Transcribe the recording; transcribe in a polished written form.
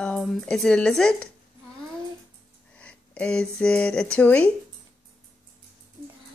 Is it a lizard? No. Is it a tui? No.